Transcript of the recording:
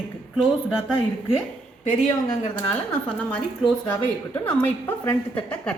க்ளோஸ்டாக தான் இருக்குது. பெரியவங்கங்கிறதுனால நான் சொன்ன மாதிரி க்ளோஸ்டாகவே இருக்கட்டும். நம்ம இப்போ ஃப்ரண்ட் தட்டை கட்.